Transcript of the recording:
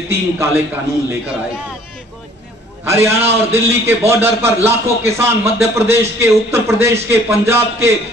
तीन काले कानून लेकर आए थे। हरियाणा और दिल्ली के बॉर्डर पर लाखों किसान मध्य प्रदेश के, उत्तर प्रदेश के, पंजाब के,